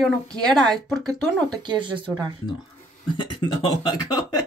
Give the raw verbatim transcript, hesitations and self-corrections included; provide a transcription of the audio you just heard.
Yo no quiera, es porque tú no te quieres rasurar. No. No va a comer.